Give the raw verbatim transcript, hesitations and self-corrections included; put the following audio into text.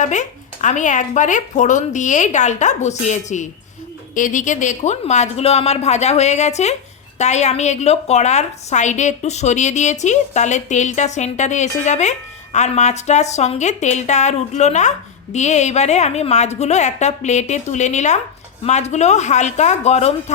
যাবে। আমি একবারে ফোড়ন দিয়েই ডালটা বসিয়েছি। এদিকে দেখুন মাছগুলো আমার ভাজা হয়ে গেছে, তাই আমি এগুলো কড়ার সাইডে একটু সরিয়ে দিয়েছি, তাহলে তেলটা সেন্টারে এসে যাবে আর মাছটার সঙ্গে তেলটা আর উঠলো না। দিয়ে এইবারে আমি মাছগুলো একটা প্লেটে তুলে নিলাম। মাছগুলো হালকা গরম।